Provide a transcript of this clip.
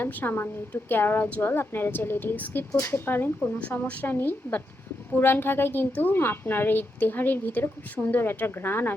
সামান্য একটু কেওড়া জল, আপনারা চাইলে এটা স্কিপ করতে পারেন, কোনো সমস্যা নেই। বাট পুরান ঢাকায় কিন্তু আপনার এই তেহারির ভিতরে খুব সুন্দর একটা ঘ্রাণ।